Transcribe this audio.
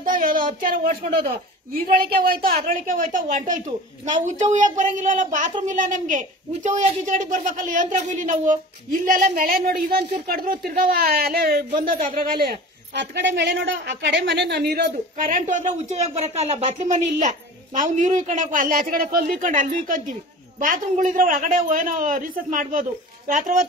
10 ಜನ ಓಡಿಸ್ಕೊಂಡೋದು, ಇದ್ರೊಳಗೆ ಹೋಯ್ತು ಅದ್ರೊಳಗೆ ಹೋಯ್ತು ಹೊಂಟೋಯ್ತು. ನಾವು ಉಚ್ಚ ಉಯ್ಯಕ್ ಬರಂಗಿಲ್ವಲ್ಲ, ಬಾತ್ರೂಮ್ ಇಲ್ಲ ನಮ್ಗೆ. ಉಚ್ಚ ಉಯ್ಯಕ್ ಈಚೆ ಕಡೆಗೆ ಬರ್ಬೇಕಲ್ಲ, ಯಂತ್ರ ಇಲ್ಲಿ ನಾವು. ಇಲ್ಲೆಲ್ಲ ಮೆಳೆ ನೋಡಿ, ಇದೊಂಚೂರು ಕಡಿದ್ರು ತಿರ್ಗವ ಅಲ್ಲೇ ಬಂದದ್ದು ಅದ್ರಾಗಲ್ಲೇ. ಹತ್ ಕಡೆ ಮೆಳೆ ನೋಡು, ಆ ಕಡೆ ಮನೆ ನಾನು ಇರೋದು. ಕರೆಂಟ್ ಹೋದ್ರೆ ಉಚ್ಚ ಉಯ್ಯಕ್ ಬರಕ್ಕಲ್ಲ, ಬತ್ಲಿ ಮನೆ ಇಲ್ಲ. ನಾವು ನೀರು ಇಕ್ಕೊಳಕ್ ಅಲ್ಲಿ ಆಚೆ ಕಡೆ ಕಲ್ಲು ಇಕ್ಕೊಂಡು ಅಲ್ಲಿ ಇಕ್ಕೊಂತೀವಿ. ಬಾತ್ರೂಮ್ಗಳಿದ್ರೆ ಒಳಗಡೆ ಏನೋ ರಿಸರ್ಚ್ ಮಾಡ್ಬೋದು. ರಾತ್ರಿ ಹೊತ್ತು.